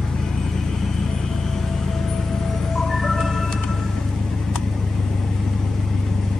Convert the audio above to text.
(no speech)